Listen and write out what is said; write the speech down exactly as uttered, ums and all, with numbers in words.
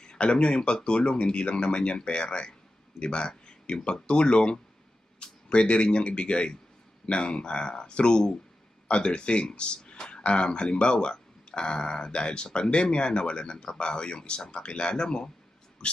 Alam nyo, yung pagtulong, hindi lang naman yan pera eh. Di ba? Yung pagtulong, pwede rin niyang ibigay ng, uh, through other things. Um, halimbawa, uh, dahil sa pandemya, nawala ng trabaho yung isang kakilala mo,